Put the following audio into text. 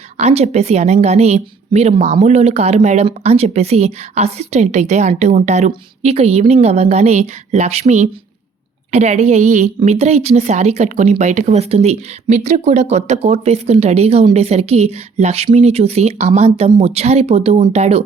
అని చెప్పేసి అనగానే, మీరు మామూలు కారు మేడం అని చెప్పేసి అసిస్టెంట్ అయితే అంటూ ఉంటారు. ఇక ఈవినింగ్ అవ్వంగానే లక్ష్మి రెడీ అయ్యి మిత్ర ఇచ్చిన శారీ కట్టుకొని బయటకు వస్తుంది. మిత్ర కూడా కొత్త కోట్ వేసుకుని రెడీగా ఉండేసరికి లక్ష్మిని చూసి అమాంతం ముచ్చారిపోతూ ఉంటాడు.